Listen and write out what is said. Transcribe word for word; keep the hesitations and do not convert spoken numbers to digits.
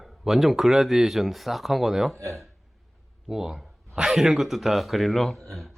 완전 그라데이션 싹 한 거네요? 네. 우와. 아, 이런 것도 다 아크릴로? 네.